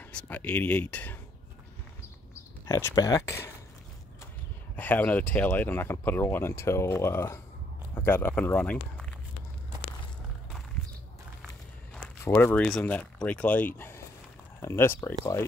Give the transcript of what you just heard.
It's my 88 hatchback. I have another tail light. I'm not going to put it on until I've got it up and running. For whatever reason, that brake light and this brake light.